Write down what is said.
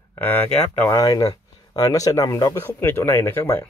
Cái app Đào Ai nè, nó sẽ nằm đâu cái khúc ngay chỗ này nè các bạn.